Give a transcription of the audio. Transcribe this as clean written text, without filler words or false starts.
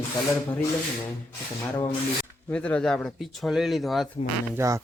Colour ભરી લઈએ ને પછી મારવા માંડી. મિત્રો, જો આપણે પીછો લઈ લીધો હાથમાં ને જા.